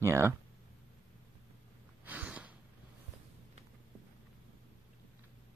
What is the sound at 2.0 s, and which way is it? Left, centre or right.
Gasp, centre.